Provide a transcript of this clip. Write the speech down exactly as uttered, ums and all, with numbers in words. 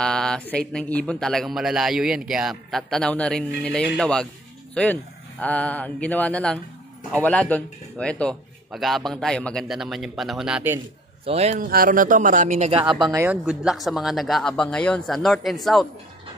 Uh, site ng ibon talagang malalayo yan. Kaya tanaw na rin nila yung Laoag. So yun, uh, ang ginawa na lang, makawala doon. So ito, mag-aabang tayo. Maganda naman yung panahon natin. So ngayon, araw na to, maraming nag-aabang ngayon. Good luck sa mga nag-aabang ngayon sa North and South.